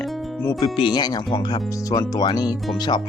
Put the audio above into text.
หมู่ปี้ๆ เยียะหยังพ่องครับ ส่วนตั๋วนี่ผมชอบ